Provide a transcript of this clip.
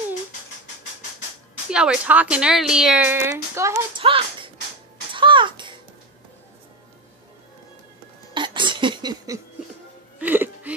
Y'all were talking earlier. Go ahead, talk. Talk.